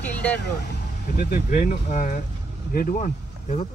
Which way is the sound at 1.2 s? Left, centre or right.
Left.